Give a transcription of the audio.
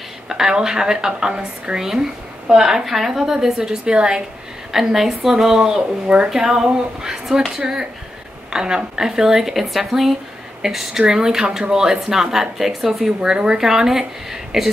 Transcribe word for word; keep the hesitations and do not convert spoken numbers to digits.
But I will have it up on the screen. But I kind of thought that this would just be like a nice little workout sweatshirt. I don't know. I feel like it's definitely extremely comfortable. It's not that thick, so if you were to work out in it, it just